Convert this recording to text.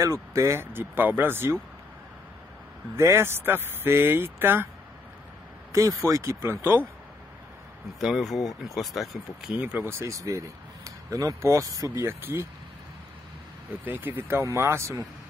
Belo pé de pau-brasil. Desta feita, quem foi que plantou? Então eu vou encostar aqui um pouquinho para vocês verem. Eu não posso subir aqui, eu tenho que evitar ao máximo.